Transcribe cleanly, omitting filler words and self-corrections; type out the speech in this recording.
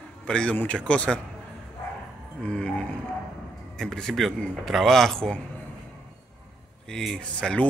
Perdido muchas cosas. En principio, trabajo, ¿sí? Salud.